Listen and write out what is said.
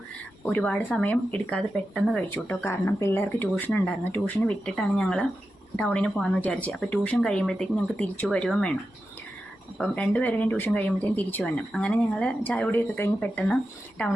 ഒരുപാട് സമയം എടുക്കാതെ പെട്ടെന്ന് കഴിച്ചു കേട്ടോ. കാരണം പിള്ളേർക്ക് ട്യൂഷൻ ഉണ്ടായിരുന്നു. ട്യൂഷന് വിട്ടിട്ടാണ് ഞങ്ങൾ ടൗണിന് പോകാമെന്ന് വിചാരിച്ചത്. അപ്പോൾ ട്യൂഷൻ കഴിയുമ്പോഴത്തേക്കും ഞങ്ങൾക്ക് തിരിച്ചു വരുകയും വേണം. അപ്പം രണ്ടുപേരുടെയും ട്യൂഷൻ കഴിയുമ്പോഴത്തേക്കും തിരിച്ചു വരണം. അങ്ങനെ ഞങ്ങൾ ചായ കുടിയൊക്കെ കഴിഞ്ഞ് പെട്ടെന്ന് ടൗണിൽ.